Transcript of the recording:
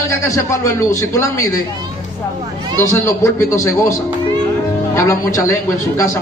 Larga que ese palo de luz, si tú la mides, entonces los púlpitos se gozan. Y hablan mucha lengua en su casa.